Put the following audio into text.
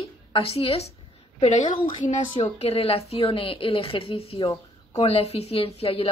Así es. ¿Pero hay algún gimnasio que relacione el ejercicio con la eficiencia y el